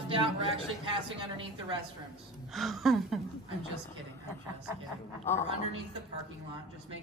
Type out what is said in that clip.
Out, we're actually passing underneath the restrooms. I'm just kidding. I'm just kidding. We're underneath the parking lot. Just make